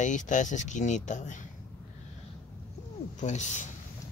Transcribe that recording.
Ahí está esa esquinita, ¿ve? Pues.